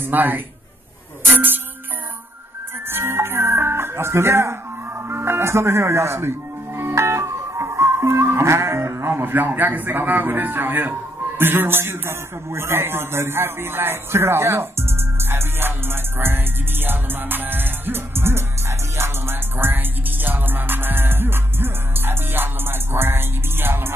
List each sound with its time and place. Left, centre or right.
0.0 s a man's voice: right
1.2 s music: right
2.9 s music: right